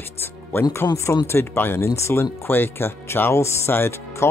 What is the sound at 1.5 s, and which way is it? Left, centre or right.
Speech, left.